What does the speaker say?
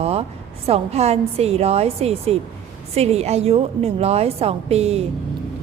2440 สิริอายุ 102 ปี